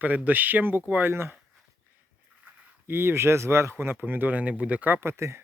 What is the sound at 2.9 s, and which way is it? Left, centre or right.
Speech, right.